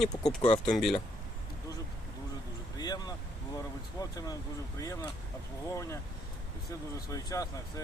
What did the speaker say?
Покупкою автомобіля? Дуже, дуже, дуже приємно було робити з хлопцями, дуже приємно обслуговування. І все дуже своєчасно, все.